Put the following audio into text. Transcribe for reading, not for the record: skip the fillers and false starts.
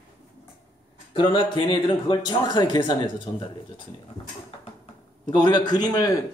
그러나 걔네들은 그걸 정확하게 계산해서 전달을 해줘, 두뇌가. 그러니까 우리가 그림을